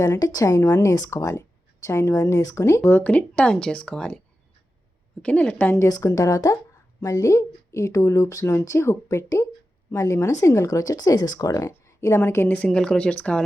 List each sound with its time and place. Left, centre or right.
0.2 s speech: left
3.0 s speech: left
5.2 s speech: centre
5.9 s speech: left
11.9 s a woman's voice: left
12.6 s speech: centre